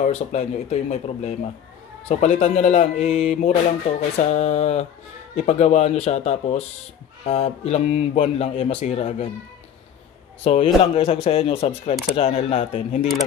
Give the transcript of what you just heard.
Power supply nyo, ito yung may problema. So palitan nyo na lang, eh, mura lang to kaysa ipagawa nyo siya tapos ilang buwan lang eh masira agad. So yun lang guys, sa inyo, subscribe sa channel natin. Hindi lang